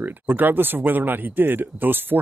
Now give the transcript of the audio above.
Regardless of whether or not he did, those